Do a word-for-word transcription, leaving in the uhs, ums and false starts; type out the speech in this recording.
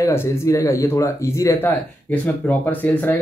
रहेगा, सेल्स भी रहेगा। ये थोड़ा ईजी रहता है, इसमें प्रॉपर सेल्स रहेगा।